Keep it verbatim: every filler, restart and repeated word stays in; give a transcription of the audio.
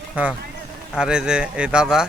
হ্যাঁ, আর এই যে এই দাদা।